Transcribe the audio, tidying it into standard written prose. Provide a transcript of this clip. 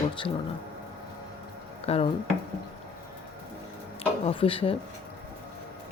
করছিল না, কারণ অফিসে।